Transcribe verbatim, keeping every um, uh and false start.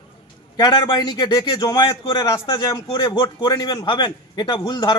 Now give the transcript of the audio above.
Cadre বাহিনীকে ডেকে জমায়েত করে রাস্তা জ্যাম করে ভোট করে নেবেন ভাবেন, এটা ভুল ধারণা।